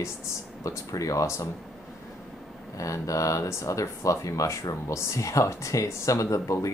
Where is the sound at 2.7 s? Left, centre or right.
Left.